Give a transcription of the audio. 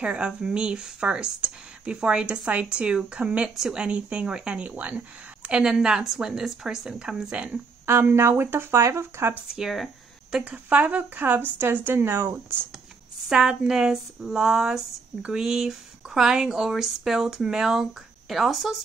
Care of me first before I decide to commit to anything or anyone. And then that's when this person comes in. Now with the Five of Cups here, the Five of Cups does denote sadness, loss, grief, crying over spilled milk. It also